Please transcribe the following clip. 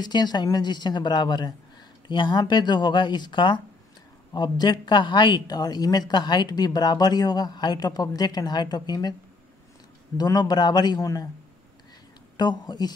Distance और image distance बराबर है। तो यहाँ पे जो होगा इसका ऑब्जेक्ट का हाइट और इमेज का हाइट भी बराबर ही होगा, height of object and height of image दोनों बराबर ही होना है। तो इस।